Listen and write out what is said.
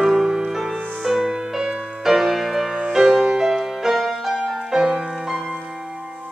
(no speech)